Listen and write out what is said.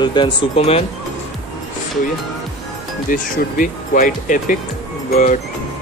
Than Superman. So yeah, this should be quite epic, but